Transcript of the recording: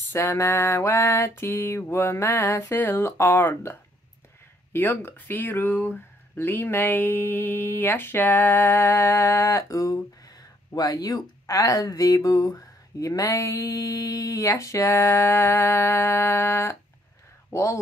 السماوات وما في الأرض يغفر لمن يشاء ويعذب من يشاء.